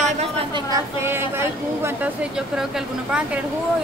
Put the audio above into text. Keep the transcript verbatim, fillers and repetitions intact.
Hay bastante café, hay jugo, entonces yo creo que algunos van a querer jugo.